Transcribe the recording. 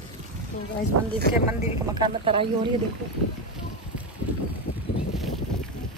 तो गाइस मंदिर के मकान में तराई हो रही है, देखो।